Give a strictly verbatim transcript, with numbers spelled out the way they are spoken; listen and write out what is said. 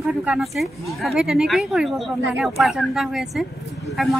দোকান আছে, চবেই তেনেকৈয়ে কৰিব, মানে উপাৰ্জন এটা হৈ আছে। আৰু মই।